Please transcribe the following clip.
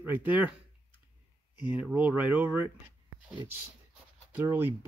Right there. And it rolled right over it. It's thoroughly